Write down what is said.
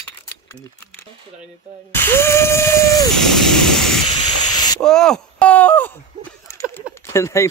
Oh, oh.